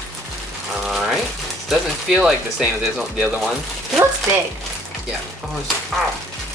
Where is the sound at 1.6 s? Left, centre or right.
Centre.